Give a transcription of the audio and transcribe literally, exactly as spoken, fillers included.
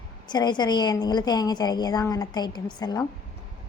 ചെറിയ ചെറിയ എന്തെങ്കിലും തേങ്ങ ചിരകിയത്, അങ്ങനത്തെ ഐറ്റംസ് എല്ലാം.